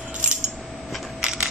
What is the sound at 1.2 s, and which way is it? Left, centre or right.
Coin, centre.